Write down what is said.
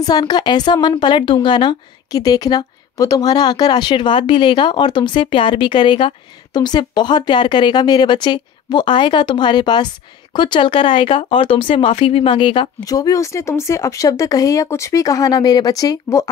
इंसान का ऐसा मन पलट दूंगा ना कि देखना वो तुम्हारा आकर आशीर्वाद भी लेगा और तुमसे प्यार भी करेगा, तुमसे बहुत प्यार करेगा मेरे बच्चे। वो आएगा तुम्हारे पास, खुद चलकर आएगा और तुमसे माफ़ी भी मांगेगा। जो भी उसने तुमसे अपशब्द कहे या कुछ भी कहा ना मेरे बच्चे, वो।